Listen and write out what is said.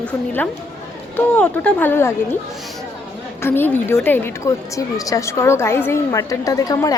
নিলাম, তো অতটা ভালো লাগেনি। আমি এই ভিডিওটা এডিট করছি, বিশ্বাস করো গাইজ, এই মাটনটা দেখে আমার।